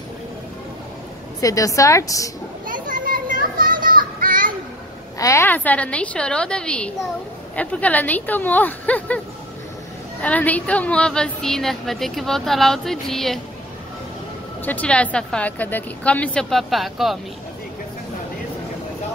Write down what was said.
Você deu sorte? Mas ela não falou ai. É, a Sara nem chorou, Davi? Não. É porque ela nem tomou. Ela nem tomou a vacina. Vai ter que voltar lá outro dia. Deixa eu tirar essa faca daqui. Come seu papá, come.